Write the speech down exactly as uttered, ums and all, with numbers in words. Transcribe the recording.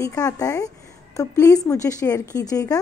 तरीका आता है तो प्लीज़ मुझे शेयर कीजिएगा।